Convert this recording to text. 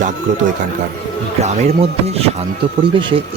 জাগ্রত এখানকার। গ্রামের মধ্যে শান্ত পরিবেশে।